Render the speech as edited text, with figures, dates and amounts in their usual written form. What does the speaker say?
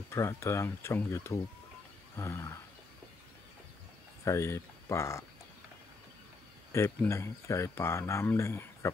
พระทางช่อง YouTube ไก่ป่า F1 ไก่ป่าน้ำหนึ่งกับ